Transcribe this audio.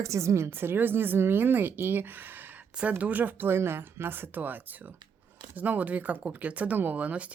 Змін, серйозні зміни, і це дуже вплине на ситуацію. Знову двійка кубків. Це домовленості.